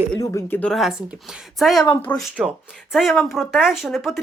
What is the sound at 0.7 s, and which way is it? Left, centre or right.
Speech, centre.